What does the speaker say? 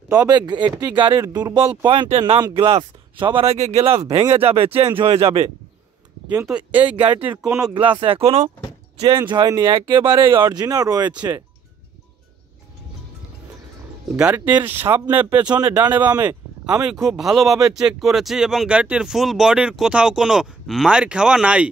তবে একটি গাড়ির দুর্বল পয়েন্টের নাম গ্লাস। সবার আগে গ্লাস ভেঙে যাবে, চেঞ্জ হয়ে যাবে, কিন্তু এই গাড়িটির কোনো গ্লাস এখনও চেঞ্জ হয়নি, একেবারেই অরিজিনাল রয়েছে। গাড়িটির সামনে পেছনে ডানে বামে আমি খুব ভালোভাবে চেক করেছি এবং গাড়িটির ফুল বডির কোথাও কোনো মায়ের খাওয়া নাই।